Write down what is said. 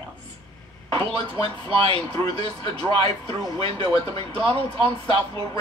Bullets went flying through this drive-through window at the McDonald's on South Laredo.